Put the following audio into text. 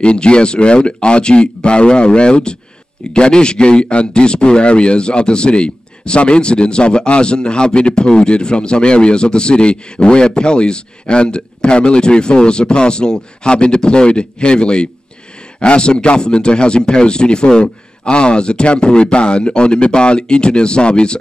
In GS Road, RG Barua Road, Ganeshguri and Dispur areas of the city. Some incidents of arson have been reported from some areas of the city where police and paramilitary force personnel have been deployed heavily. Assam government has imposed 24 hours temporary ban on mobile internet service.